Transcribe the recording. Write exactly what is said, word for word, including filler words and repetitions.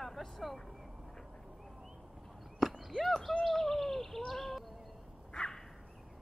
Пошел. Юху! Класс!